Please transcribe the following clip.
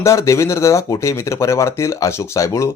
आमदार देवेंद्रदादा कोठे मित्रपरिवारातील अशोक सायबुळ.